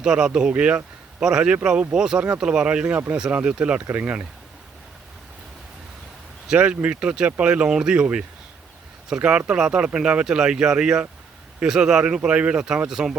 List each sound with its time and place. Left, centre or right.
0.0 s speech: centre
3.8 s speech: right
4.0 s speech: centre
6.5 s speech: centre